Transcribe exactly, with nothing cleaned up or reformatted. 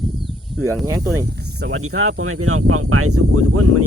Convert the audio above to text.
เหลืองแห้งตัวนี้ สวัสดีครับพ่อแม่พี่น้องปองไปสุภูสุพ้นมื้อนี้